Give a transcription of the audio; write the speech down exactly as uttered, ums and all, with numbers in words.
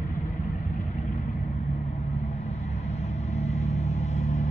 (no speech)